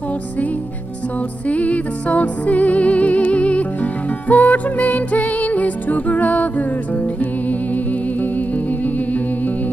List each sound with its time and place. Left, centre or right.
1.5 s music: left